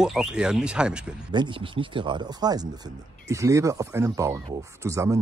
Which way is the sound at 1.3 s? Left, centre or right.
Centre.